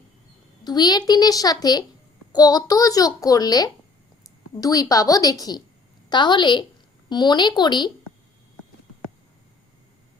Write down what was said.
2-এর 3-এর সাথে কত যোগ করলে 2 পাবো দেখি। তাহলে মনে করি।